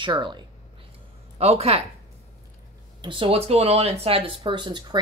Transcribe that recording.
Surely. Okay. So what's going on inside this person's